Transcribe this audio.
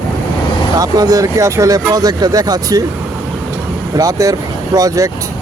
আপনাদেরকে আসলে প্রজেক্টটা দেখাচ্ছি, রাতের প্রজেক্ট।